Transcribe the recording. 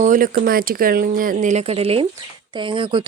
തോലൊക്കെ മാറ്റി കളഞ്ഞ നിലക്കടലയും തേങ്ങാക്കൊത്തും.